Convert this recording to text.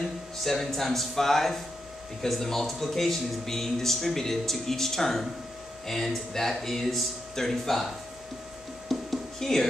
7 times 5, because the multiplication is being distributed to each term, and that is 35. Here,